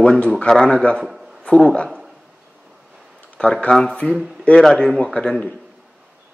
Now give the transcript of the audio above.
Jiru karaa nagaa furuudhaan tarkaanfiin dheeraa deemuu akka dandeenyu.